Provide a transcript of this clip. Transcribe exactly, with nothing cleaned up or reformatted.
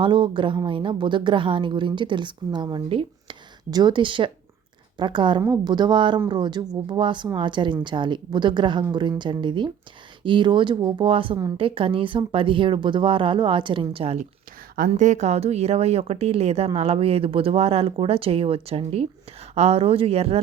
నాలుగో గ్రహమైన బుధగ్రహాన్ని గురించి తెలుసుకుందామండి. జ్యోతిష్య ప్రకారము బుధవారం రోజు ఉపవాసం ఆచరించాలి. బుధగ్రహం గురించి అండి ఇది. ఈరోజు ఉపవాసం ఉంటే కనీసం పదిహేడు బుధవారాలు ఆచరించాలి. అంతేకాదు ఇరవై ఒకటి లేదా నలభై ఐదు బుధవారాలు కూడా చేయవచ్చండి. ఆ రోజు ఎర్ర.